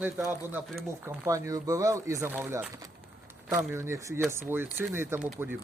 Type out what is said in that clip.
Або напряму в компанію БВЛ і замовляти. Там і у них є свої ціни і тому подібне.